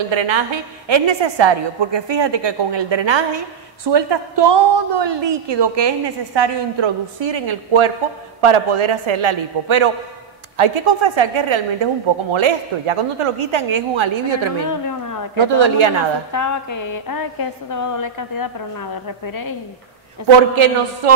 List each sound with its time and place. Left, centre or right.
0.1 s a woman's voice: right
14.6 s a sound: left
15.3 s a woman's voice: right
16.3 s a woman's voice: left
20.5 s a woman's voice: right